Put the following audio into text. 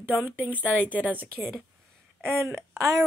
Dumb things that I did as a kid. And I